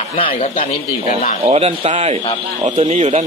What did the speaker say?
หน้าอยู่ครับด้านนี้มันจะอยู่ด้านล่าง อ๋อด้านใต้ ครับ อ๋อตัวนี้อยู่ด้าน